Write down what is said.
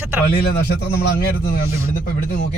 പള്ളിയിലെ നക്ഷത്രം നമ്മൾ അങ്ങേരത്ത് നിന്ന് കണ്ടു. ഇവിടുന്ന് നോക്കി.